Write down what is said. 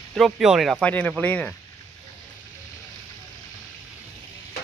သူတို့ပျော်နေတာ fighting နဲ့ play နေ။